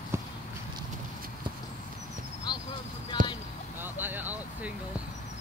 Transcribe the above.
I'll throw him from behind. I'll single.